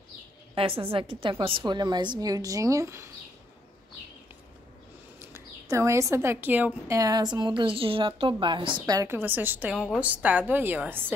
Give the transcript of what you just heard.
Essas aqui tá com as folhas mais miudinhas. Então, essa daqui é as mudas de jatobá. Espero que vocês tenham gostado aí, ó.